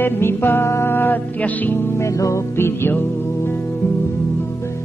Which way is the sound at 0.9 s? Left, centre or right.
Left.